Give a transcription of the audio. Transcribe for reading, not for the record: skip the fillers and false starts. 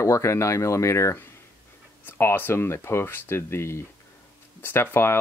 Working a 9mm. It's awesome. They posted the step file.